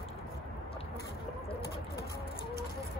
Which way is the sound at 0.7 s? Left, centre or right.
Centre.